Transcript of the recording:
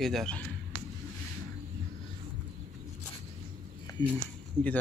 इधर।